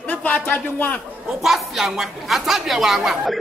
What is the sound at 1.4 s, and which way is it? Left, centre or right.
A woman's voice, centre.